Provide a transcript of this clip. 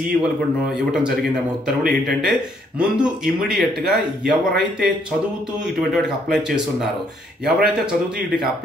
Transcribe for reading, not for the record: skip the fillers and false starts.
సీఈఓలు కూడా ఇవ్వటం జరిగిందేమో ఉత్తర్వులు. ఏంటంటే ముందు ఇమ్మీడియట్గా ఎవరైతే చదువుతూ ఇటువంటి వాటికి అప్లై చేస్తున్నారో, ఎవరైతే చదువుతూ వీటికి అప్లై